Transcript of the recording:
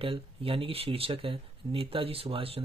यानी कि शीर्षक है नेताजी सुभाष चंद्र।